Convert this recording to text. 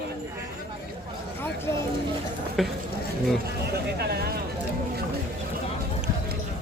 Hi friends.